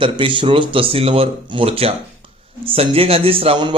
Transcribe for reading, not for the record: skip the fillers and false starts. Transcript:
तर्फे शिरोळ तहसीलवर मोर्चा. संजय गांधी श्रावण.